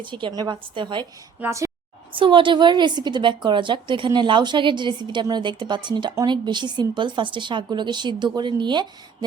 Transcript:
কেমনে বাঁচতে হয় মাছের। So what ever, রেসিপিতে back করা যাক। তো এখানে লাউ শাকের যে রেসিপিটা আপনারা দেখতে পাচ্ছেন, এটা অনেক বেশি সিম্পল। ফার্স্টে শাকগুলোকে সিদ্ধ করে নিয়ে।